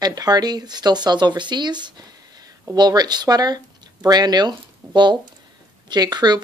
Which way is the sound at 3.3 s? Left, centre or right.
Right.